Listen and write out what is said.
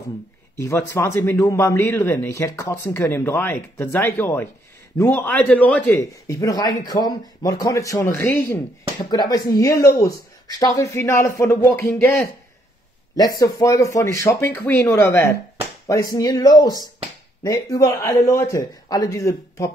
Ich war 20 Minuten beim Lidl drin. Ich hätte kotzen können im Dreieck. Das sag ich euch. Nur alte Leute. Ich bin reingekommen, man konnte es schon riechen. Ich hab gedacht, was ist denn hier los? Staffelfinale von The Walking Dead. Letzte Folge von die Shopping Queen oder was? Was ist denn hier los? Ne, überall alle Leute. Alle diese